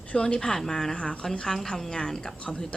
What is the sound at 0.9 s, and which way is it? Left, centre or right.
Speech, left.